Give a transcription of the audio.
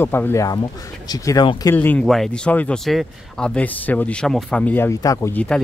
Parliamo, ci chiedono che lingua è. Di solito se avessero, diciamo, familiarità con gli italiani.